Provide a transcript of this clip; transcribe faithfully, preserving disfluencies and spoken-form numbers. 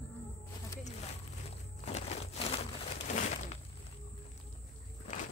Sakit juga.